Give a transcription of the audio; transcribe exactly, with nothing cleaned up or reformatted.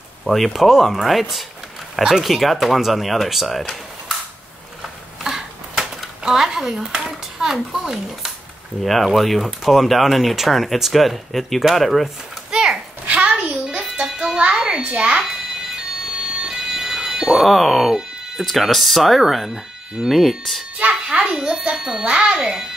Well, you pull them, right? I think he got the ones on the other side. Uh, oh, I'm having a hard time pulling this. Yeah, well, you pull them down and you turn. It's good. It, you got it, Ruth. There. How do you lift up the ladder, Jack? Whoa, it's got a siren. Neat. Jack, how do you lift up the ladder?